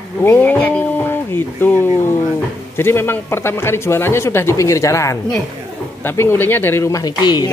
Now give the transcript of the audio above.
Oh, gitu. Jadi memang pertama kali jualannya sudah di pinggir jalan. Nggih. Tapi ngulingnya dari rumah niki.